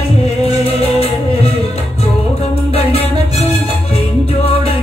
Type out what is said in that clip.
சோகங்கள் எனக்கும் நெஞ்சோடு.